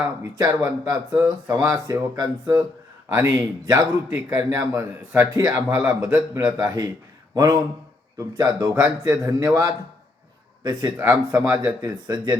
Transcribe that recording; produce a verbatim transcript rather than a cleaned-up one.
विचारवंताचं, समाजसेवकांचं आणि जागृती करण्यासाठी आम्हाला मदत मिळत आहे. म्हणून तुमच्या दोघांचे धन्यवाद. तसेच आम समाजातील सज्जन.